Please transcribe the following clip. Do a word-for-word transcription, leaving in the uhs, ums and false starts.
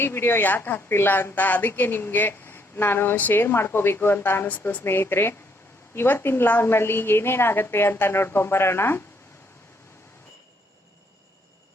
Video ಯಾಕೆ ಹಾಕ್ತಿಲ್ಲ ಅಂತ. ಅದಕ್ಕೆ ನಿಮಗೆ ನಾನು ಶೇರ್ ಮಾಡ್ಕೋಬೇಕು ಅಂತ ಅನಿಸ್ತು ಸ್ನೇಹಿತರೆ. ಇವತ್ತಿನ ವ್ಲಾಗ್ನಲ್ಲಿ ಏನೇನಾಗತ್ತೆ ಅಂತ ನೋಡ್ಕೊಂಬರೋಣ.